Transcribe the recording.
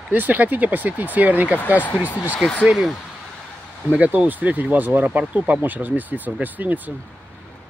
Если хотите посетить Северный Кавказ с туристической целью, мы готовы встретить вас в аэропорту, помочь разместиться в гостинице.